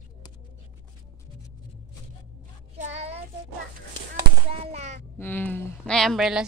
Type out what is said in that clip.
Umbrella. Ay umbrella.